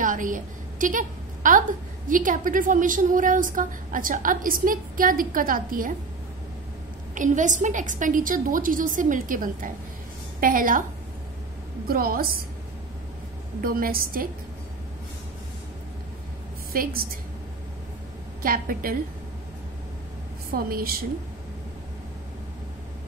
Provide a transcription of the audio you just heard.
आ रही है, ठीक है। अब ये कैपिटल फॉर्मेशन हो रहा है उसका। अच्छा, अब इसमें क्या दिक्कत आती है, इन्वेस्टमेंट एक्सपेंडिचर दो चीजों से मिलके बनता है। पहला gross domestic fixed capital formation।